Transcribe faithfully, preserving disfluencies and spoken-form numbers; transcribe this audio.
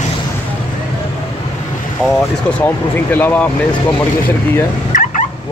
और इसको sound proofing के अलावा हमने इसको मॉडिफिकेशन की है।